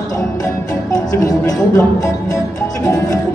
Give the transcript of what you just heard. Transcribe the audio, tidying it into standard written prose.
C'est beaucoup plus troublant. C'est beaucoup plus troublant.